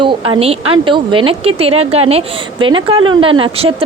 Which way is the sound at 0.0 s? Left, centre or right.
Right.